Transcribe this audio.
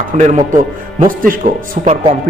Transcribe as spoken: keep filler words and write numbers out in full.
মাখনের মতো মস্তিষ্ক সুপার কম্পিউটার।